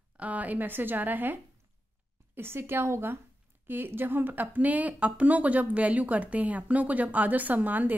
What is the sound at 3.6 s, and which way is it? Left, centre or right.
Speech, right.